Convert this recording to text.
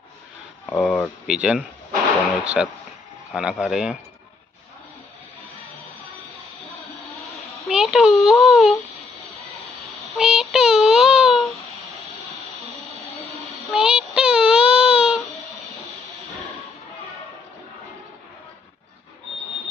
और पिजन दोनों एक साथ खाना खा रहे हैं। मीठू मीठू मीठू।